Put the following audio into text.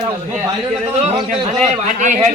અને વાટે હેડ.